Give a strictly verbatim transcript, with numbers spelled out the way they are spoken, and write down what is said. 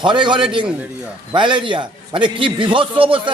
ঘরে ঘরে dengue, malaria, মানে কি বিভৎস অবস্থা।